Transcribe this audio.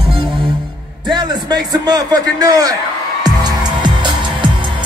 Dallas, make some motherfucking noise.